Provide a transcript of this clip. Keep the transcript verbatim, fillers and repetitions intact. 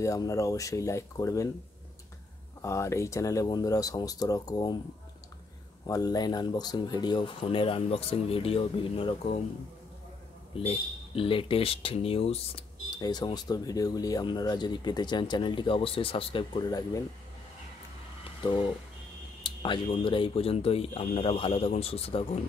আপনারা অবশ্যই লাইক করবেন। আর এই চ্যানেলে বন্ধুরা সমস্ত রকম online unboxing video, ফোনের আনবক্সিং ভিডিও, বিভিন্ন রকম লেটেস্ট নিউজ, এই সমস্ত ভিডিওগুলি আপনারা যদি পেতে চান চ্যানেলটিকে অবশ্যই সাবস্ক্রাইব করে রাখবেন। তো আজ বন্ধুরা এই পর্যন্তই। আপনারা ভালো থাকুন, সুস্থ থাকুন।